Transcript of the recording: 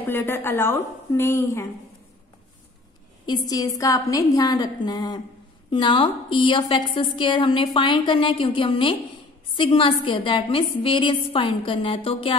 Calculator allowed नहीं है, इस चीज का आपने ध्यान रखना है। Now E of x square हमने फाइंड करना है क्योंकि हमने sigma square that means variance find करना है। तो क्या